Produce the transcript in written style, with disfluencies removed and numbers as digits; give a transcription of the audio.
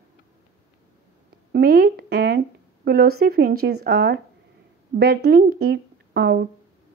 Matte and glossy finishes are battling it out.